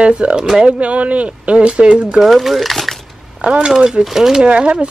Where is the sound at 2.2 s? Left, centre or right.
Centre.